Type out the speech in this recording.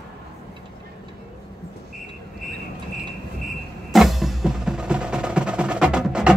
(no speech)